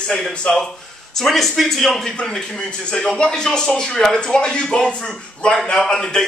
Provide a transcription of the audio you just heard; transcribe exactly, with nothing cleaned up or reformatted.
Say themselves. So when you speak to young people in the community and say, yo, what is your social reality? What are you going through right now on the day?